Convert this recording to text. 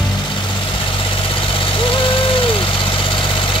Woohoo!